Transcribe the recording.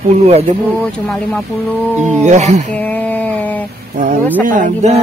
aja, Bu. Tuh, cuma 50. Iya. Oke. Terus Nah, ini apa lagi, ada.